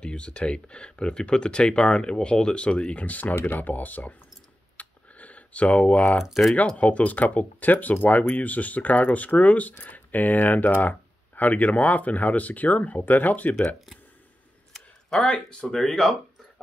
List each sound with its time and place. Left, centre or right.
0.0 s speech: centre
4.7 s computer keyboard: left
6.2 s speech: centre
6.8 s speech: left
14.7 s a sound: centre
15.6 s speech: centre